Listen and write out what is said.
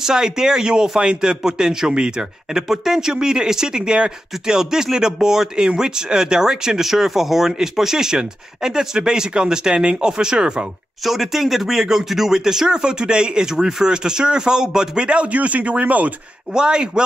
Inside there you will find the potentiometer. And the potentiometer is sitting there to tell this little board in which direction the servohorn is positioned. And that's the basic understanding of a servo. So the thing that we are going to do with the servo today is reverse the servo, but without using the remote. Why?